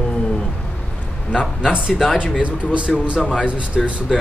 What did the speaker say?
Na cidade mesmo que você usa mais o esterço